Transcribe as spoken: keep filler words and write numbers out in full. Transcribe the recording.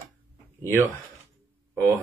Io. Oh.